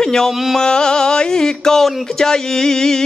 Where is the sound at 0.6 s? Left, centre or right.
Centre.